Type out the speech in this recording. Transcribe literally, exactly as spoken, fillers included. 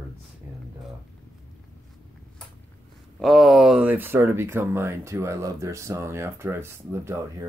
And uh, oh, they've started to become mine too. I love their song after I've lived out here.